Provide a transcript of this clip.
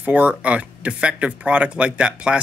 For a defective product like that plastic.